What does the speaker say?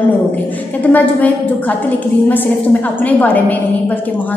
लोग हैं। कहते मैं जो खत लिख रही हूँ, मैं सिर्फ तुम्हें अपने बारे में नहीं बल्कि वहाँ।